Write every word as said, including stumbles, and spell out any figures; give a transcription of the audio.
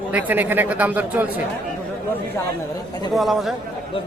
দেখছেন এখানে একটা দাম দর চলছে। কত আলাপ আছে?